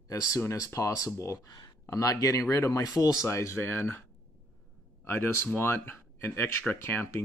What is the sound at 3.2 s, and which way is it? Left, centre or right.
Speech, left.